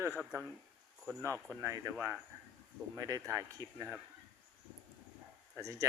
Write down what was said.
ครับทั้งคนนอกคนในแต่ว่า ผมไม่ได้ถ่ายคลิปนะครับ ตัดสินใจ